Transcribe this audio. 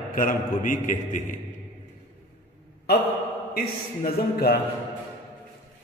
करम को भी कहते हैं। अब इस नज़म का।